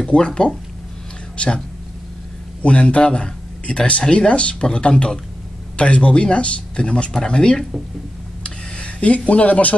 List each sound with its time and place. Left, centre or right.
0.1 s speech: left
2.6 s speech: left
8.5 s a sound: left